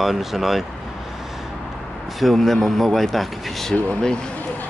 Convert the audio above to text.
And I film them on my way back, if you see what I mean.